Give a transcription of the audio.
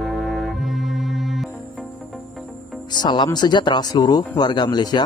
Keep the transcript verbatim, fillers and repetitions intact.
Salam sejahtera seluruh warga Malaysia.